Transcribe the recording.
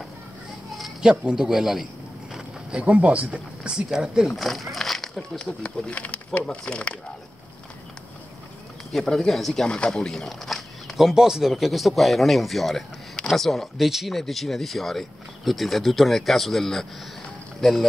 che è appunto quella lì. Le composite si caratterizzano per questo tipo di formazione fiorale, che praticamente si chiama capolino. Composite perché questo qua non è un fiore, ma sono decine e decine di fiori, tutti, addirittura nel caso del